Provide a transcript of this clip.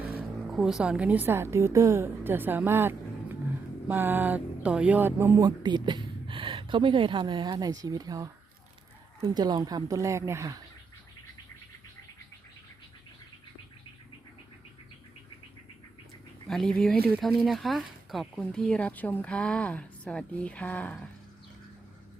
ครูสอนคณิตศาสตร์ติวเตอร์จะสามารถ มาต่อยอดมะม่วงติด เขาไม่เคยทำเลยนะคะในชีวิตเขา เพิ่งจะลองทำต้นแรกเนี่ยค่ะ มารีวิวให้ดูเท่านี้นะคะ ขอบคุณที่รับชมค่ะ สวัสดีค่ะ